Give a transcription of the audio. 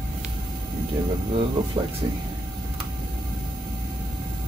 We give it a little flexy.